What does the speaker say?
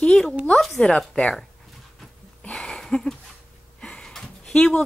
He loves it up there. He will